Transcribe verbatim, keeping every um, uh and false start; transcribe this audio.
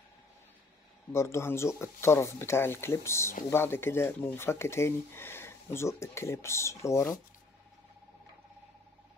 برضو هنزق الطرف بتاع ال clips، وبعد كده بمفك تاني نزق ال clips لورا.